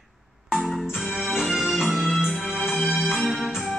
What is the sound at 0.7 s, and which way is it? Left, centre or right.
Music, centre.